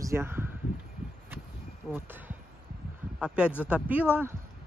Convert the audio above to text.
Друзья, вот. Опять затопило.